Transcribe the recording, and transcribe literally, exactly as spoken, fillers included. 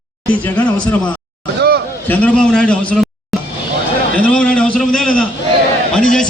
జగన్ అవసరమా? చంద్రబాబు నాయుడు అవసరం? చంద్రబాబు నాయుడు అవసరం ఉందా లేదా? పని చేసి.